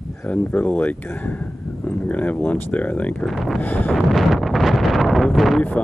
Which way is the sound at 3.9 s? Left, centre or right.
Centre.